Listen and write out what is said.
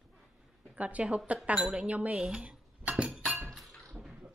គាត់ចេះហូបទឹកតៅហ៊ូដូចខ្ញុំទេ។